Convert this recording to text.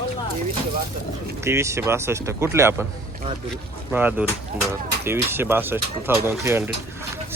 2362. कुठले आपण? बहादुरी. बरं, 2362, 2300.